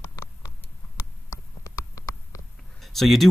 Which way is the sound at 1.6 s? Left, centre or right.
Left.